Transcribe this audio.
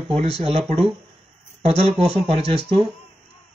Police ఎల్లప్పుడూ ప్రజల కోసం పనిచేస్తూ.